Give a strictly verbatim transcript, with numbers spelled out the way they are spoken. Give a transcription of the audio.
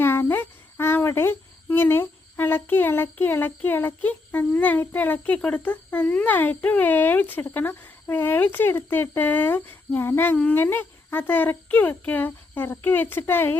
ഞാൻ അവിടെ ഇങ്ങനെ ഇളക്കി ഇളക്കി ഇളക്കി ഇളക്കി നന്നായിട്ട് ഇളക്കി കൊടുത്ത് നന്നായിട്ട് വേവിച്ചെടുക്കണം. വേവിച്ചെടുത്തിട്ട് ഞാൻ അങ്ങനെ അത് ഇറക്കി വെക്കുക. ഇറക്കി വെച്ചിട്ടായി.